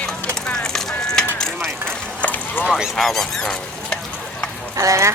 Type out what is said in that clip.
มีข้าวป่ะข้าว อะไรนะ